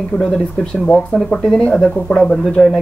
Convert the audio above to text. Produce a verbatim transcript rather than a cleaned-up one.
ವಿಡಿಯೋದ ಡಿಸ್ಕ್ರಿಪ್ಷನ್ ಬಾಕ್ಸ್ನಲ್ಲಿ ಕೊಟ್ಟಿದ್ದೀನಿ, ಅದಕ್ಕೂ ಕೂಡ ಬಂದು ಜಾಯ್ನ್.